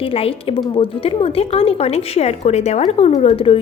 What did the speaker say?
Like এবং বন্ধুদের মধ্যে অনেক অনেক শেয়ার করে দেওয়ার অনুরোধ রইল।